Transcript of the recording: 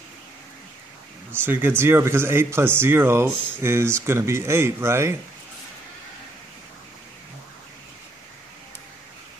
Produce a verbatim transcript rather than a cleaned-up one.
So you get zero because eight plus zero is gonna be eight, right?